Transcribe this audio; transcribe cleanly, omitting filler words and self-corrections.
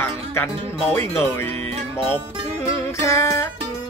Hoàn cảnh mỗi người một khác.